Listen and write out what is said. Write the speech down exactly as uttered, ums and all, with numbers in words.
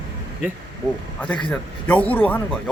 예? 뭐? 아, 내가 그냥 역으로 하는 거야.